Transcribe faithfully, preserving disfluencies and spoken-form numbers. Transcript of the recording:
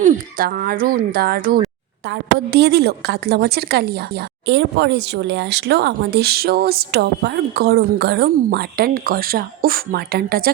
দারুণ দারুণ। তারপর দিয়ে দিল কাতলা মাছের কালিয়া। এরপরে চলে আসলো আমাদের শো স্টপার গরম গরম মাটন কষা। উফ, মাটনটা যা।